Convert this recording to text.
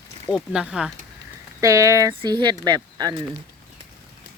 อบนะคะ แต่สิเฮ็ดแบบอัน